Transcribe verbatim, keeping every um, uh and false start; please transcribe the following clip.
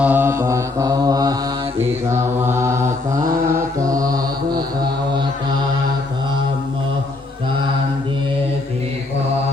ภะคะวะติสวากขาโตภะคะวะตาธัมโมสันทิฏฐิโก